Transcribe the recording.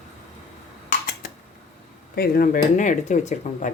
இப்போ இதில் நம்ம எண்ணெய் எடுத்து வச்சுருக்கோம்.